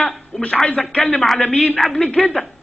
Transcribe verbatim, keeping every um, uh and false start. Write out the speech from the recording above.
ومش عايز اتكلم على مين قبل كده.